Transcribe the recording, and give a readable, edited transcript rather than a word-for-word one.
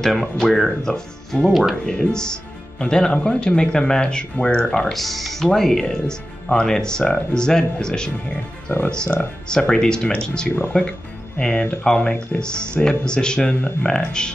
Them where the floor is. And then I'm going to make them match where our sleigh is on its Z position here. So let's separate these dimensions here real quick. And I'll make this Z position match.